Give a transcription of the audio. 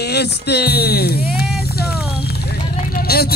Eso. Este.